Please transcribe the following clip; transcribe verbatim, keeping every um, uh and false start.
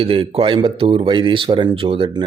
இது கோயம்புத்தூர் வைத்தீஸ்வரன் ஜோதிட.